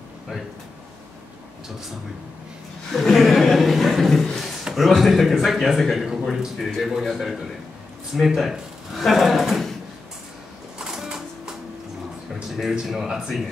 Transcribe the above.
はい。ちょっと寒い。俺はね、だけどさっき汗かいてここに来て冷房に当たるとね、冷たい。しかも決め打ちの熱いね。